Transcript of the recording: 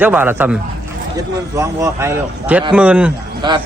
จักบาทละซ้ำ 72,000 พอขายแล้ว 70,000 ขาด